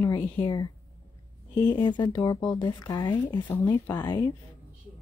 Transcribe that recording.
Right here. He is adorable. This guy is only 5.